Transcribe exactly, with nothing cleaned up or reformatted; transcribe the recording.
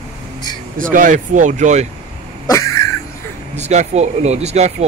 This guy full of joy. This guy full no, this guy full.